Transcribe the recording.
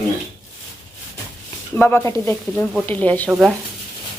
বাবা কাটি দেখবি, তুমি বটি নিয়ে এসো গা।